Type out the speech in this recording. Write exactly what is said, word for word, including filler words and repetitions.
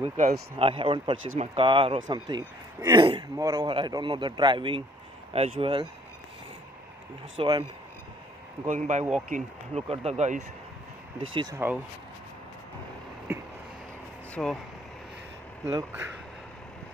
Because I haven't purchased my car or something. Moreover, I don't know the driving as well, so I'm going by walking. Look at the guys, this is how. So look.